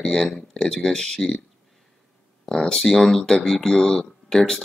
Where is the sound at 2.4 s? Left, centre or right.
Centre.